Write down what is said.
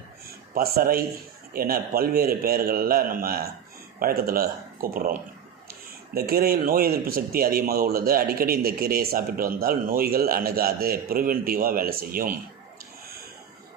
பசறை என பல்வேறு பெயர்களில் நம்ம வழக்கத்தில் கூப்பிடுறோம். இந்த கீரையில் நோய் எதிர்ப்பு சக்தி அதிகமாக உள்ளது. அடிக்கடி இந்த கீரையை சாப்பிட்டு வந்தால் நோய்கள் அணுகாது, ப்ரிவென்டிவாக வேலை செய்யும்.